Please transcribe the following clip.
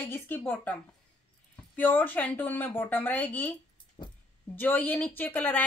इसकी bottom pure shantoon में bottom रहेगी। जो ये नीचे कलर।